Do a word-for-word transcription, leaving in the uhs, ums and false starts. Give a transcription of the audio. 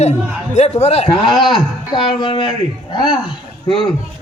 ಏ ಕುಮಾರ. ಕಾಳ ಕಾಳು ಬರಬೇಡ್ರಿ. ಹ್ಮ್.